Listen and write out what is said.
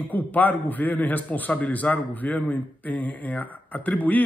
Culpar o governo, em responsabilizar o governo, em atribuir